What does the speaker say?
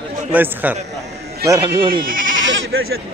الله يسخر، الله يرحم الوالدين.